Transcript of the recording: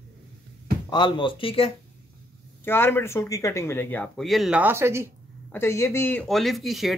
Almost, ठीक है। 4 metre suit की कटिंग मिलेगी आपको। ये लास्ट है जी। अच्छा, ये भी ऑलिव की शेड।